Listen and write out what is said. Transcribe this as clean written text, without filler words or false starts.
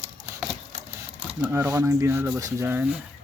Ilang araw ka nang hindi nalabas dyan.